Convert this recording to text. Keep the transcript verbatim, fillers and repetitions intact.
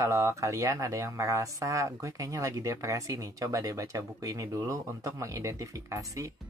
Kalau kalian ada yang merasa gue kayaknya lagi depresi nih, coba deh baca buku ini dulu untuk mengidentifikasi.